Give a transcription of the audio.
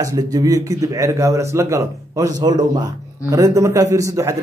La jabiyo kadib Ceerigaabo la galo, howshaas howl dhow ma ah. Qariirada markaa fiirsid waxaad.